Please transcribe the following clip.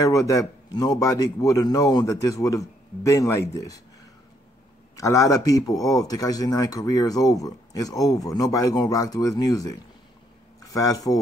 Era that nobody would have known that this would have been like this. A lot of people, oh, Tekashi 69 career is over. It's over. Nobody gonna rock to his music. Fast forward.